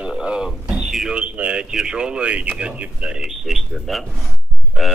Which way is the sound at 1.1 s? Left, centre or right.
Right.